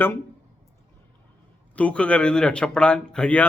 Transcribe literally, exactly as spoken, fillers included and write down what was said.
തൂക്കുകയറിൽ നിന്ന് രക്ഷപ്പെടാൻ കഴിയാതെ.